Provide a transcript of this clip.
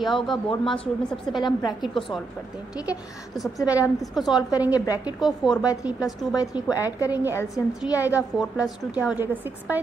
होगा BODMAS rule में सबसे पहले हम ब्रैकेट को सॉल्व करते हैं, ठीक है। तो सबसे पहले हम किसको सॉल्व करेंगे, ब्रैकेट को। 4/3 प्लस 2/3 को ऐड करेंगे, LCM 3 आएगा, 4 प्लस 2 क्या हो जाएगा 6/3।